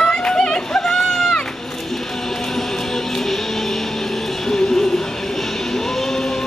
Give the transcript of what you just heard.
Come on!